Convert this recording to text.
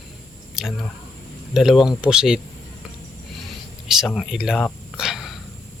Ano, dalawang pusit, isang ilak.